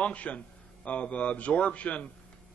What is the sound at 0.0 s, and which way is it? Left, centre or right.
Speech, left.